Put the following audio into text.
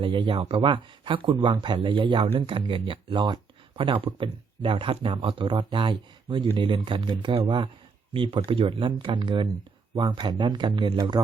ระยะยาวแปลว่าถ้าคุณวางแผนระยะยาวเรื่องการเงินเนี่ยรอด เพราะดาวพุธเป็นดาวธาตุน้ำเอาตัวรอดได้ เมื่ออยู่ในเรือนการเงินก็แปลว่ามีผลประโยชน์ด้านการเงิน วางแผนด้านการเงินแล้วรอด